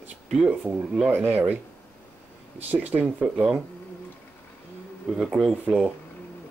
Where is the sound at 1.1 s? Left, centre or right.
Right.